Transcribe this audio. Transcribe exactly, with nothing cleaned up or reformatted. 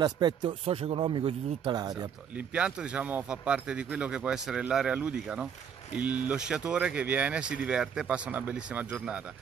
L'aspetto socio-economico di tutta l'area. Esatto. L'impianto, diciamo, fa parte di quello che può essere l'area ludica, no? Il, lo sciatore che viene, si diverte, passa una bellissima giornata.